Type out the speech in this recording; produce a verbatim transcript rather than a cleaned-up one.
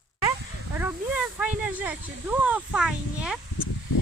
Robiłem fajne rzeczy, było fajnie.